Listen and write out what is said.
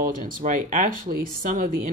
Indulgence, right? Actually, some of the